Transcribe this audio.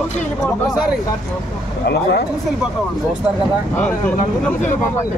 ఒకసారి చూసి వెళ్ళిపోతాం. చూస్తారు కదా.